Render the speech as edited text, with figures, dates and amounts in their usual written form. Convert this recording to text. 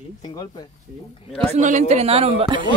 Sin golpe. Sí. Mira, eso no le entrenaron, va.